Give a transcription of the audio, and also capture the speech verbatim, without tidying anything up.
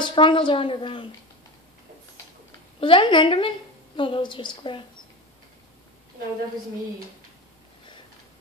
Strongholds are underground. Was that an Enderman? No, that was just grass. No, that was me.